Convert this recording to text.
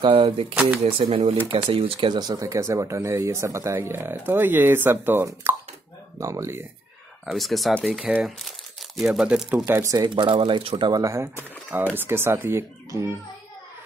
का देखिए जैसे मैनुअली कैसे यूज किया जा सकता है, कैसे बटन है, ये सब बताया गया है। तो ये सब तो नॉर्मली है। अब इसके साथ एक है ये बदे टू टाइप से, एक बड़ा वाला एक छोटा वाला है। और इसके साथ ये।